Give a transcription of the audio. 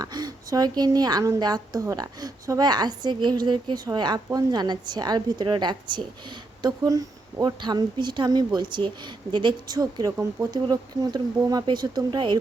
সবাইকে নিয়ে আনন্দে আত্মহারা। সবাই আসছে, গেস্টদেরকে সবাই আপন জানাচ্ছে আর ভিতরে ডাকছে। তখন ওর ঠাম্মি, পিসি ঠাম্মি বলছে যে দেখছো কীরকম প্রতিলক্ষ্মীর মতন বৌমা পেয়েছো তোমরা।